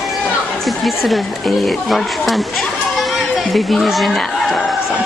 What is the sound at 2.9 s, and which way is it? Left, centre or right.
Chicken, centre.